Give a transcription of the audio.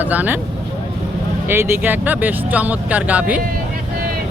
জানেন। এইদিকে একটা বেশ চমৎকার গাভী।